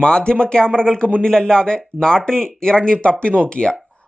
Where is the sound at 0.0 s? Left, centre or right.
Left.